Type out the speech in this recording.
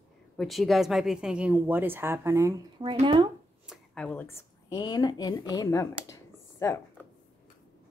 Which you guys might be thinking, what is happening right now? I will explain in a moment. So.